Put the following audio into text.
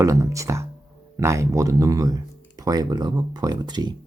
흘러넘치다. 나의 모든 눈물. Forever love, forever tree.